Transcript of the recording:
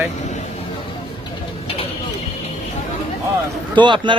তো আপনারা।